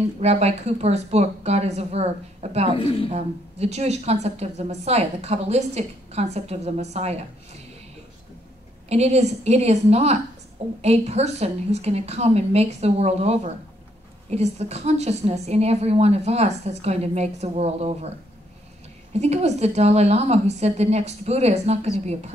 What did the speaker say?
Rabbi Cooper's book, God is a Verb, about the Jewish concept of the Messiah, the Qabalistic concept of the Messiah. And it is not a person who's going to come and make the world over. It is the consciousness in every one of us that's going to make the world over. I think it was the Dalai Lama who said the next Buddha is not going to be a